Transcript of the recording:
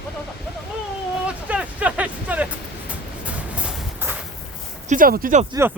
오, 진짜네, 진짜네, 진짜네. 진짜 왔어, 진짜 왔어, 진짜 왔어.